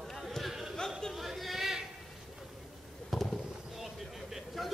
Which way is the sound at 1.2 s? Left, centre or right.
Centre.